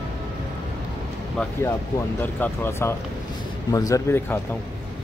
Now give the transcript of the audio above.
बाकी आपको अंदर का थोड़ा सा मंज़र भी दिखाता हूँ।